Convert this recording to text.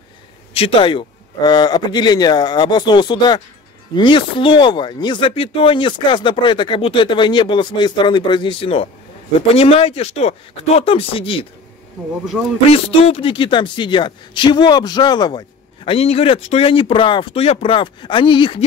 Читаю определение областного суда. Ни слова, ни запятой не сказано про это, как будто этого не было с моей стороны произнесено. Вы понимаете, что кто там сидит? Ну, обжалуйте. Преступники там сидят. Чего обжаловать? Они не говорят, что я не прав, что я прав. Они их не